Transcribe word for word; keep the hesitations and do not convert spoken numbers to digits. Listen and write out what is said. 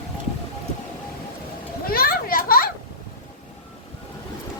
দেখো।